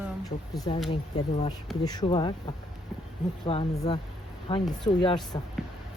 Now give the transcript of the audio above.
Çok güzel renkleri var. Bir de şu var. Bak, mutfağınıza hangisi uyarsa.